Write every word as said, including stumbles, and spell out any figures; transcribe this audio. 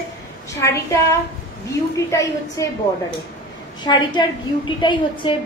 শাড়িটা বিউটিটাই হচ্ছে বর্ডারে, শাড়িটার বিউটিটাই হচ্ছে।